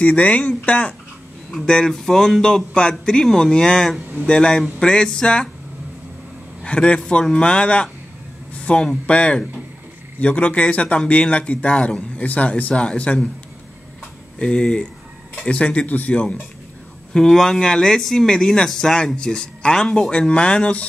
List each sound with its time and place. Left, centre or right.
0.0 s speech: left
1.5 s a man's voice: centre
6.6 s speech: left
8.5 s a sound: left
9.0 s speech: left
14.4 s speech: centre
17.1 s a man's voice: centre